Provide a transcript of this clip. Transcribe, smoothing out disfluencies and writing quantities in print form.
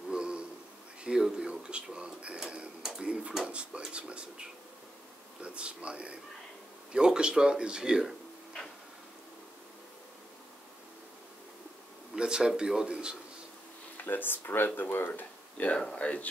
Will hear the orchestra and be influenced by its message. That's my aim. The orchestra is here. Let's have the audiences. Let's spread the word. Yeah, I